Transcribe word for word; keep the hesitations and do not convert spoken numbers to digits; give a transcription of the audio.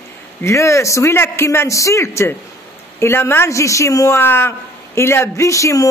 Le celui-là qui m'insulte, il a mangé chez moi, il a bu chez moi.